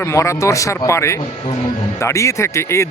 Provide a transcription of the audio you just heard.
মরাতোর্ষার পাড়ে দাঁড়িয়ে থেকে এই